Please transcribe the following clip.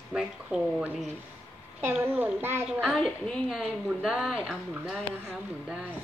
แมคโครนี่ แต่มันหมุนได้ด้วย นี่ไงหมุนได้อ่ะหมุนได้นะคะ หมุนได้